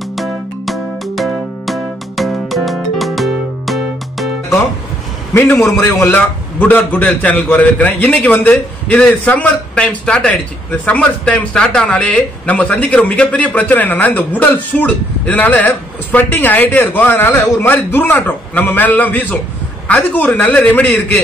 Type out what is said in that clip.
வணக்கம். மீண்டும் ஒரு முறை உங்களெல்லாம் good art good health சேனலுக்கு வரவேற்கிறேன். இன்னைக்கு வந்து இது summer time start ஆயிடுச்சு. இந்த summer time start ஆனாலே நம்ம சந்திக்கிற மிகப்பெரிய பிரச்சனை என்னன்னா இந்த உடல் சூடு. இதனால ஸ்வெட்டிங் ஆயிட்டே இருக்கும். அதனால ஒரு மாதிரி துர்நாற்றம் நம்ம மேல எல்லாம் வீசும். அதுக்கு ஒரு நல்ல ரெமெடி இருக்கு.